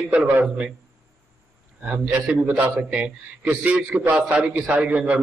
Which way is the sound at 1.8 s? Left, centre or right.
Right.